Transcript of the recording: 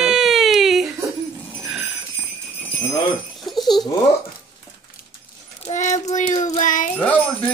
Yay! Hello. Oh. That would be.